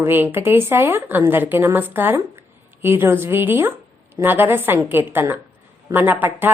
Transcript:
వెంకటేశాయ. అందరికీ నమస్కారం. ఈరోజు వీడియో నగర సంకీర్తన. మన.